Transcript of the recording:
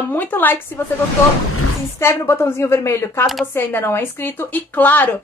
Muito like se você gostou, se inscreve no botãozinho vermelho caso você ainda não é inscrito e, claro,